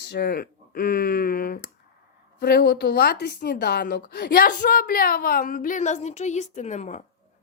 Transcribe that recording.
Приготувати сніданок. Я що, бля, вам? Блін, нас нічого їсти нема.